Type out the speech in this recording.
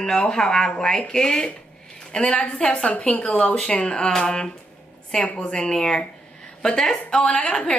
Know how I like it. And then I just have some Pink Lotion samples in there. But that's, oh, and I got a pair